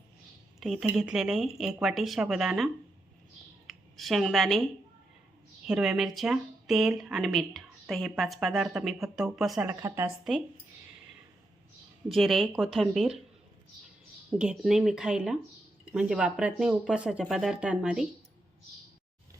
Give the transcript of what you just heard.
तर इथं घेतलेले एक वाटी साबुदाणा, शेंगदाणे, हिरव्या मिरच्या, तेल आणि मीठ. तर हे 5 पदार्थ मी फक्त उपवासाला खात असते. जिरे, कोथिंबीर घेत नाही मी खायला, म्हणजे वापरत नाही उपवासाच्या पदार्थांमध्ये.